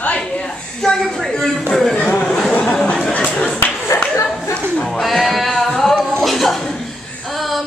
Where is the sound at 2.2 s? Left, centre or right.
Centre.